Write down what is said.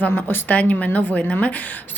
Вами останніми новинами.